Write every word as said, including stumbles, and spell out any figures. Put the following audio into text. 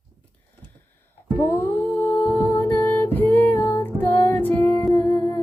오늘 피었다 지는.